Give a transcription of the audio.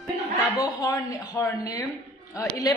Tabuk horni 11.